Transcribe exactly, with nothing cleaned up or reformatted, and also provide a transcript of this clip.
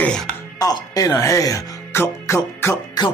Oh, in a hair. Cup, cup, cup, cup.